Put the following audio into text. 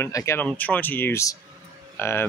Again, I'm trying to use